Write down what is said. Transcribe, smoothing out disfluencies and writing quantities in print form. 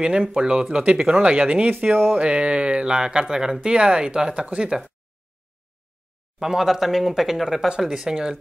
Vienen pues lo típico, ¿no? La guía de inicio, la carta de garantía y todas estas cositas. Vamos a dar también un pequeño repaso al diseño del